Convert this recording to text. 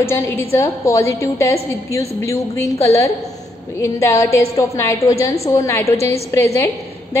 It is a positive test. It gives blue green color in the test of nitrogen. So nitrogen is present.